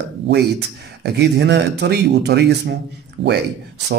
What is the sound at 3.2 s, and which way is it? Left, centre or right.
Speech, centre.